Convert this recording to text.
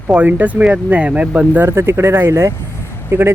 पॉईंटच मिळत नाही. म्हणजे बंदर तर तिकडे राहिलं आहे, तिकडे.